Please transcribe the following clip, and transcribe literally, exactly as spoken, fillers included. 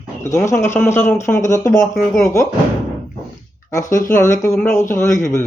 তো জনসংখ্যার সমস্যা সম্পর্কে যত বর্ণনা করবো, আজকে উত্তরটা দেখলে তোমরা উত্তরটা লিখে ফেলবে।